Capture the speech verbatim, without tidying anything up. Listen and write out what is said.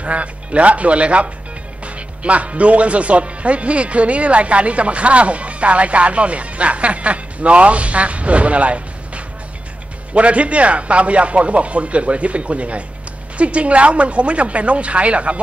ฮะ เหลือด่วนเลยครับ มาดูกันสด เฮ้ยพี่คืนนี้นี่รายการนี้จะมาฆ่าผมกลางรายการเปล่าเนี่ย ๆนะน้อง ฮะ เกิดวันอะไร วันอาทิตย์เนี่ยตามพยากรณ์เขาบอกคนเกิดวันอาทิตย์เป็นคนยังไง จริง ๆ แล้วมันคงไม่จำเป็นต้องใช้หรอกครับ